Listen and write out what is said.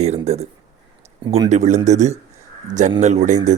இருந்தது. குண்டு விழுந்தது, ஜன்னல் உடைந்தது.